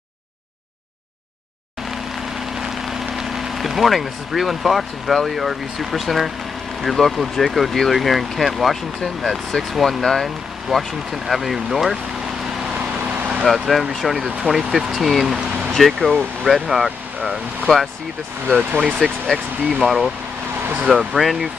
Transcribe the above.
Good morning, this is Breland Fox with Valley RV Supercenter, your local Jayco dealer here in Kent, Washington at 619 Washington Avenue North. Today I'm going to be showing you the 2015 Jayco Redhawk Class C. This is the 26XD model. This is a brand new